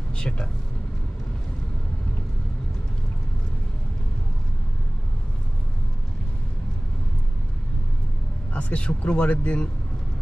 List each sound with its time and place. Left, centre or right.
0.1 s speech: left
8.5 s speech: left